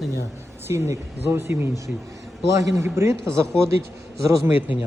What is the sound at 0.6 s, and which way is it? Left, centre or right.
Speech, right.